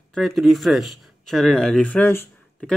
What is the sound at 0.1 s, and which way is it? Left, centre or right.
Speech, centre.